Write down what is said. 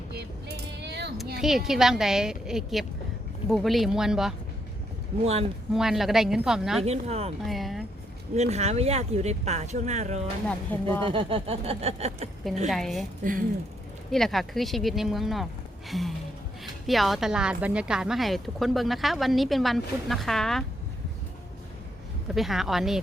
เก็บแล้ว พี่คิดว่าใดเก็บบลูเบอร์รี่ม่วนบ่ ม่วน ม่วนแล้วก็ได้เงินพร้อมเนาะ ได้เงินพร้อม เออ เงินหาไม่ยากอยู่ในป่าช่วงหน้าร้อน นั่นเห็นบ่ เป็นจั่งใดนี่แหละค่ะ คือชีวิตในเมืองนอก พี่เอาตลาดบรรยากาศมาให้ทุกคนเบิ่งนะคะ วันนี้เป็นวันพุธนะคะจะไปหาออนนี่